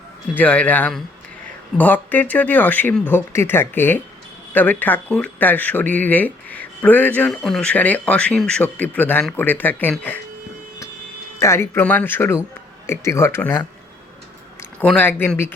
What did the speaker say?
জয়রাম। ভক্তের যদি অসীম ভক্তি থাকে তবে ঠাকুর তার শরীরে প্রয়োজন অনুসারে অসীম শক্তি প্রদান করে থাকেন। তারই প্রমাণস্বরূপ একটি ঘটনা। কোনো একদিন।